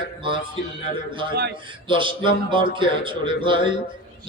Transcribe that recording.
মাহফিল না রে ভাই। 10 নাম্বার কে আছো রে ভাই?